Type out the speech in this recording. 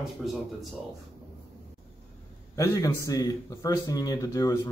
Present itself. As you can see, the first thing you need to do is